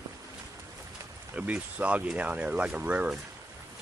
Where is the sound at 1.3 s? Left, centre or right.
Centre.